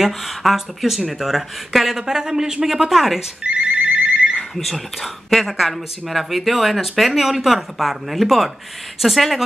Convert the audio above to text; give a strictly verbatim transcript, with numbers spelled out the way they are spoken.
Άστο, ποιος είναι τώρα; Καλέ, εδώ πέρα θα μιλήσουμε για ποτάρες. Μισό λεπτό. Δεν θα κάνουμε σήμερα βίντεο, ο ένας παίρνει, όλοι τώρα θα πάρουνε. Λοιπόν, σας έλεγα.